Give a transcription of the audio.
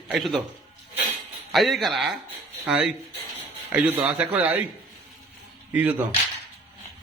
అవి చూద్దాం. అయ్యే కదా, అయ్యి అవి చూద్దాం. ఆ చక్కెర అయ్యి ఇవి చూద్దాం.